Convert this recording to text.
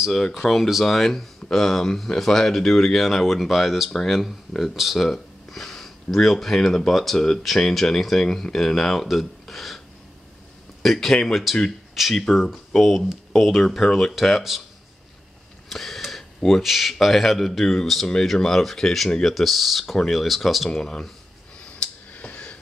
It's a chrome design. If I had to do it again, I wouldn't buy this brand. It's a real pain in the butt to change anything in and out. It came with two cheaper, older Paralook taps, which I had to do some major modification to get this Cornelius Custom one on.